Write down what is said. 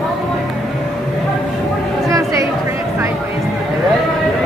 I was gonna say turn it sideways.